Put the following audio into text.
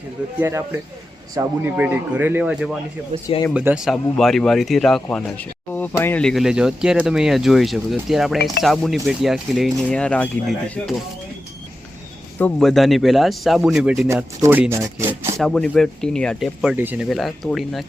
તો અત્યારે આપણે સાબુની પેટી ઘરે લેવા જવાની છે, પછી અહીંયા બધા સાબુ બારી બારીથી રાખવાના છે. તો ફાઇનલી કરી લેજો, અત્યારે તમે અહીંયા જોઈ શકો છો, અત્યારે આપણે સાબુની પેટી આખી લઈને અહીંયા રાખી દીધી છે. તો બધાની પહેલાં સાબુની પેટીને આ તોડી નાખીએ. સાબુની પેટીની આ ટેપરટી છે ને પહેલાં તોડી નાખીએ.